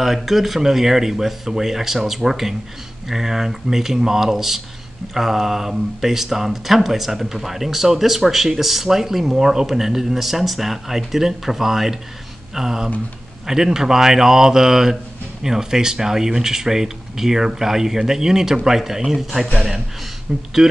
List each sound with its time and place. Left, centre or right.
0.0 s a man's voice: centre
20.3 s speech: centre